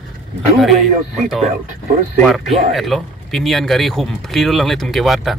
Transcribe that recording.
Do wear your seat belt for a safe drive. Varpi-etlo. Pini an gari hum phli lo alanglitum kevar ta.